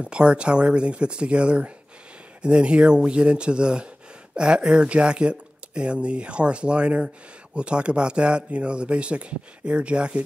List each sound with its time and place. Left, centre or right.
0.0 s speech: right